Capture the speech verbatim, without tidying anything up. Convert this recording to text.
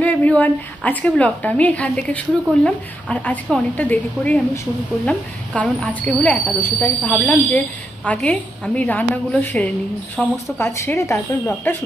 Everyone, আজকে ব্লগটা আমি এখান থেকে শুরু করলাম। আর আজকে অনেকটা দেরি করেই আমি শুরু করলাম, কারণ আজকে হলো একাদশী, তাই ভাবলাম যে আগে আমি রান্নাগুলো সেরে নিই, সমস্ত কাজ সেরে তারপর ব্লগটা শুরু।